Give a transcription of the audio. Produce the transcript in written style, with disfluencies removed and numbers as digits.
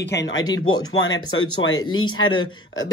Weekend, I did watch one episode, so I at least had a